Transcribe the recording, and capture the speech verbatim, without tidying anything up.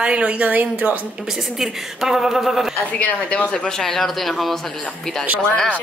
El oído adentro, empecé a sentir. Así que nos metemos el pollo en el orto y nos vamos al hospital. No pasa nada.